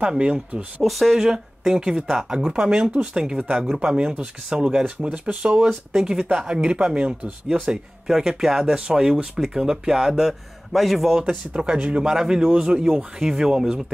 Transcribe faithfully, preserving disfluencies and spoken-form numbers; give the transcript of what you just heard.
Ou seja, tenho que evitar agrupamentos, tenho que evitar agrupamentos que são lugares com muitas pessoas, tenho que evitar agripamentos. E eu sei, pior que a piada é só eu explicando a piada, mas de volta esse trocadilho maravilhoso e horrível ao mesmo tempo.